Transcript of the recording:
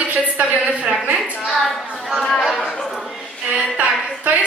Przedstawiony fragment? Tak, to jest.